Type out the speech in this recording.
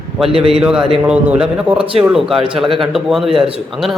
വലിയ വെയിലോ കാര്യങ്ങളോ ഒന്നുമില്ല. പിന്നെ കുറച്ചേ ഉള്ളൂ, കാഴ്ചകളൊക്കെ കണ്ടു പോകാമെന്ന് വിചാരിച്ചു. അങ്ങനെ.